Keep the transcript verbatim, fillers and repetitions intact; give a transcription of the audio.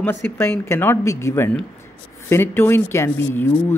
Carbamazepine cannot be given, phenytoin can be used.